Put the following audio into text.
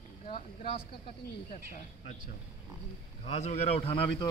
Grass का cutting नहीं करता है। अच्छा, घास वगैरह उठाना भी तो।